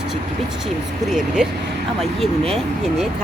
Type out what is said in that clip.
Çiçek gibi çiçeğimiz kuruyabilir ama yerine yeni.